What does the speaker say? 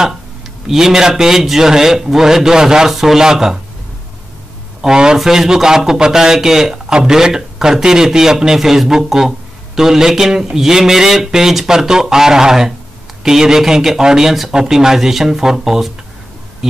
ये मेरा पेज जो है वो है 2016 का, और फेसबुक आपको पता है कि अपडेट करती रहती है अपने फेसबुक को, तो लेकिन ये मेरे पेज पर तो आ रहा है कि ये देखें कि audience optimisation for post.